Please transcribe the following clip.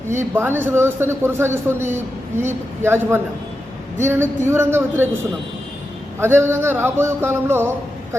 ఈ బానిస వ్యవస్థని కొనసాగిస్తుంది ఈ యాజమాన్యం. దీనిని తీవ్రంగా వ్యతిరేకిస్తున్నాం. అదేవిధంగా రాబోయే కాలంలో.